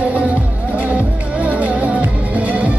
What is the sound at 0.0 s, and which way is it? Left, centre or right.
Music, right.